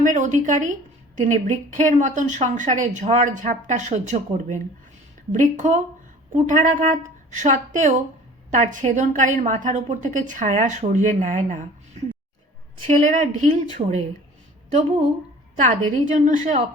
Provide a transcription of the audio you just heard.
অধিকারী, তিনি বৃক্ষের মতন সংসারে ঝড় ঝাপটা সহ্য করবেন। বৃক্ষ কুঠারাঘাত সত্ত্বেও তার ছেদনকারীর মাথার উপর থেকে ছায়া সরিয়ে নেয় না। ছেলেরা ঢিল ছোঁড়ে, তবু তাদেরই জন্য সে।